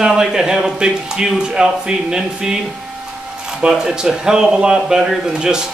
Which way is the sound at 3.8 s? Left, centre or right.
Centre.